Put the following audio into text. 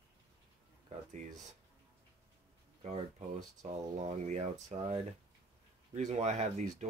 Got these guard posts all along the outside. The reason why I have these